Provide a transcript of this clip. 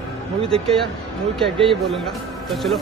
Movie देख के या मूवी के आगे ही बोलूँगा। तो चलो।